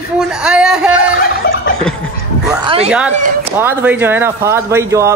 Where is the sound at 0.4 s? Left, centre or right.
Centre.